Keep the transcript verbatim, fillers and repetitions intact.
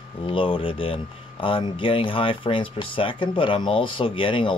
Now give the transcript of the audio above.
loaded in. I'm getting high frames per second, but I'm also getting a